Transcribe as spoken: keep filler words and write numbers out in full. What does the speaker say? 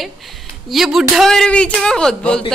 ये बुढ़ा मेरे बीच में बहुत बोलता।